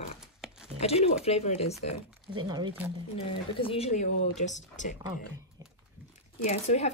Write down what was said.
I don't know what flavor it is though. Is it not written there? No, because usually it will just tick. Okay. Yeah, so we have.